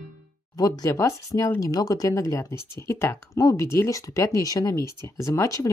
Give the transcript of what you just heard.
Вот для вас сняла немного для наглядности. Итак, мы убедились, что пятна еще на месте. Замачивали.